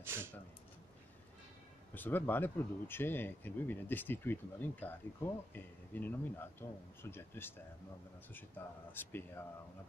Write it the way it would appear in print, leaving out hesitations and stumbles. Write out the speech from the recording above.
Accertamento. Questo verbale produce che lui viene destituito dall'incarico e viene nominato un soggetto esterno della società SPEA, una